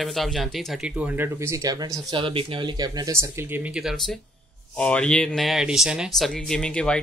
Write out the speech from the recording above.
में तो आप जानते हैं 3200 रुपीज़ की कैबिनेट सबसे ज़्यादा बिकने वाली कैबिनेट है सर्किल गेमिंग की तरफ से। और ये नया एडिशन है सर्किल गेमिंग के।